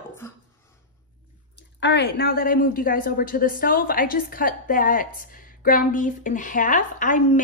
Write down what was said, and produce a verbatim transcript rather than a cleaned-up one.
All right, now that I moved you guys over to the stove, I just cut that ground beef in half. I may